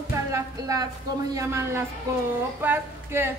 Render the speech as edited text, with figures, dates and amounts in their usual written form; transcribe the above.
Las, ¿cómo se llaman las copas? Que